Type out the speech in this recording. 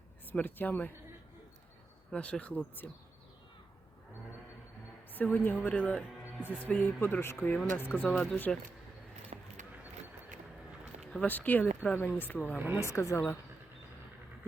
Смертями наших хлопців. Сьогодні говорила зі своєю подружкою, і вона сказала дуже важкі, але правильні слова. Вона сказала: